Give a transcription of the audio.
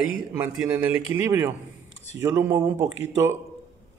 Ahí mantienen el equilibrio. Si yo lo muevo un poquito.